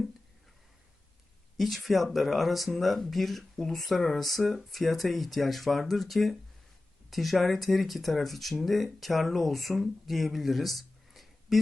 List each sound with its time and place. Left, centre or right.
1.5 s speech: centre